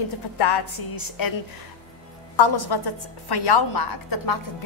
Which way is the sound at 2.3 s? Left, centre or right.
Left.